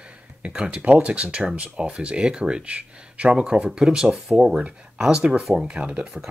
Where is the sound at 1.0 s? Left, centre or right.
Right; by 4.6 s centre.